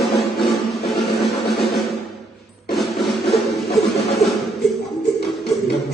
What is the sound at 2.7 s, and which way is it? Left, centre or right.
Music, centre.